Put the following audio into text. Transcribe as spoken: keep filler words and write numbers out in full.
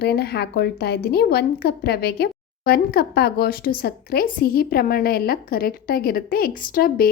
ಸಕ್ಕರೆನ ಹಾಕೊಳ್ತಾ ಇದ್ದೀನಿ. ಒಂದು ಕಪ್ ರವೆಗೆ ಒಂದು ಕಪ್ ಆಗುವಷ್ಟು ಸಕ್ಕರೆ. ಸಿಹಿ ಪ್ರಮಾಣ ಎಲ್ಲ ಕರೆಕ್ಟಾಗಿರುತ್ತೆ. ಎಕ್ಸ್ಟ್ರಾ.